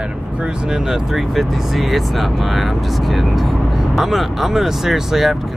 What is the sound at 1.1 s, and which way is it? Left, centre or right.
Speech, centre.